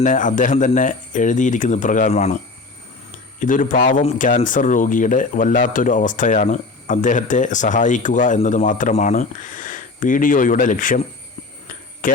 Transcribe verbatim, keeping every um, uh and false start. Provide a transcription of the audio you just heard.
അദ്ദേഹം തന്നെ എഴുതിയിരിക്കുന്ന പ്രകാരമാണ്: ഇതൊരു പാവം ക്യാൻസർ രോഗിയുടെ വല്ലാത്തൊരു അവസ്ഥയാണ്. അദ്ദേഹത്തെ സഹായിക്കുക എന്നത് മാത്രമാണ് വീഡിയോയുടെ ലക്ഷ്യം.